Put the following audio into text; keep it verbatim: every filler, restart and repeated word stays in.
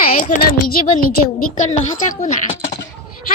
그럼 이 집은 이제 우리 걸로 하자꾸나.